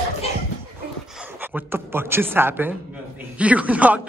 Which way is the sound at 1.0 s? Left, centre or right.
Centre.